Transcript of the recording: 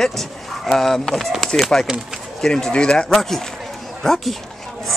Let's see if I can get him to do that. Rocky, Rocky.